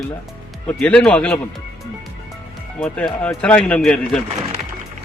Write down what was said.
ಇಲ್ಲ, ಮತ್ತು ಎಲೆನೂ ಅಗಲ ಬಂತು, ಮತ್ತು ಚೆನ್ನಾಗಿ ನಮಗೆ ರಿಸಲ್ಟ್ ಬಂತು.